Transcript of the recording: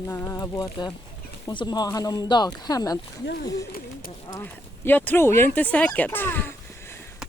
Hon som har hand om daghemmet. Jag tror, jag är inte säker.